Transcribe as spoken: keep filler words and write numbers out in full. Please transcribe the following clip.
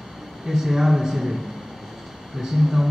S A de C V. Presenta un